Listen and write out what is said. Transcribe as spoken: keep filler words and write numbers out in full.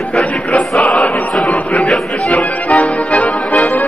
Выходи, красавица, друг любезный ждет.